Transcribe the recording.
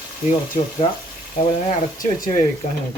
തീ കുറച്ച് വെക്കുക. അതുപോലെ തന്നെ അടച്ച് വെച്ച് വേവിക്കാൻ ശ്രമിക്കുക.